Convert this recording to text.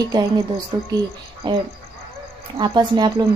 कहेंगे दोस्तों कि आपस में आप लोग।